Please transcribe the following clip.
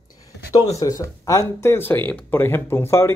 Entonces, antes, por ejemplo, un fabricante